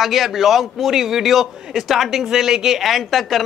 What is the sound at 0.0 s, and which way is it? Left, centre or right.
A man's voice, centre.